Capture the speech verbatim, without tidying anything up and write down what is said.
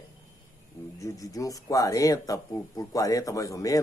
De, de, de uns quarenta por, por quarenta mais ou menos.